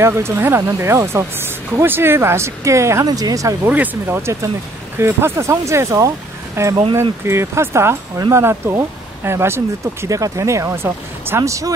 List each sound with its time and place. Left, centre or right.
0.0 s speech: right
3.1 s speech: right
3.6 s speech: right
10.0 s speech: right